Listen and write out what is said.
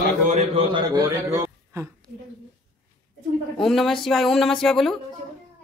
हाँ, ओम नमः शिवाय, ओम नमः शिवाय बोलो।